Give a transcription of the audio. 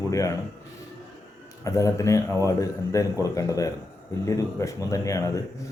കൂടിയാണ്. അദ്ദേഹത്തിന് അവാർഡ് എന്തായാലും കൊടുക്കേണ്ടതായിരുന്നു. വലിയൊരു വിഷമം തന്നെയാണത്.